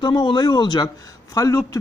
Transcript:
Olayı olacak. Fallop.